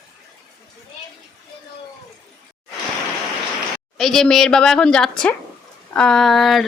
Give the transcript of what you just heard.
এই যে মেয়ের বাবা এখন যাচ্ছে, আর।